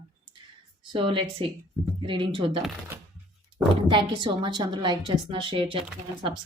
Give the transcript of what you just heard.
So let's see, reading చూద్దాం. Thank you so much. అందరూ like చేస్తున్నారు, షేర్ చేస్తున్నారు, సబ్స్క్రైబ్.